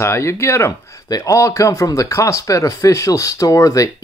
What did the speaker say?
How you get them. They all come from the Kospet official store. They